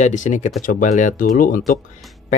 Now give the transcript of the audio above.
Di sini kita coba lihat dulu untuk